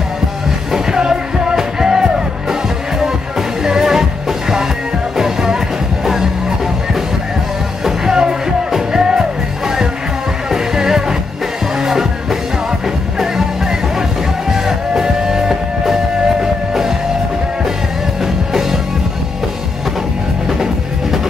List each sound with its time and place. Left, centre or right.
0.9 s music: centre
3.6 s music: centre
5.1 s music: centre
7.8 s music: centre
10.5 s music: centre
14.5 s music: centre
18.2 s music: centre